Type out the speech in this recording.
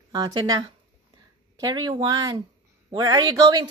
Oh, na. Carry one. Where are you going?